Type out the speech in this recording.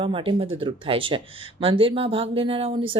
માટે મદદરૂપ થાય છે. મંદિરમાં ભાગ લેનારાઓની.